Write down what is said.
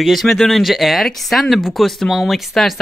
Geçmeden önce eğer ki sen de bu kostümü almak istersen